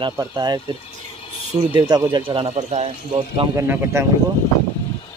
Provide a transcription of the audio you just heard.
पड़ता है, फिर सूर्य देवता को जल चढ़ाना पड़ता है, बहुत काम करना पड़ता है मेरे को।